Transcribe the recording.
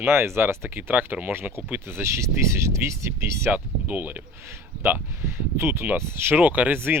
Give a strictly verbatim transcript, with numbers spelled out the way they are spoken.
І зараз такий трактор можна купити за шість тисяч двісті п'ятдесят доларів. Да. Тут у нас широка резина.